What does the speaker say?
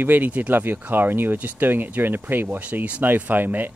You really did love your car and you were just doing it during the pre-wash, so you snow foam it.